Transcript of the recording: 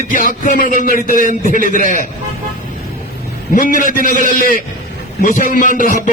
ರೀತಿಯ ಆಕ್ರಮಣಗಳು ನಡೀತದೆ ಅಂತ ಹೇಳಿದ್ರೆ, ಮುಂದಿನ ದಿನಗಳಲ್ಲಿ ಮುಸಲ್ಮಾನರ ಹಬ್ಬ.